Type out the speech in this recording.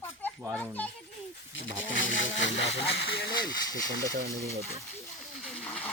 वारुण भातामध्ये जो कोंडा असेल ना, तो कोंडा सगळा निघून जातो.